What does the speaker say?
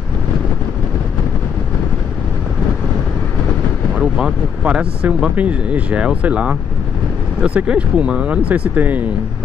Agora o banco parece ser um banco em gel, sei lá. Eu sei que é espuma, eu não sei se tem.